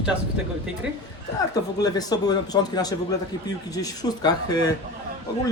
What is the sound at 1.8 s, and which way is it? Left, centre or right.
A man's voice, centre.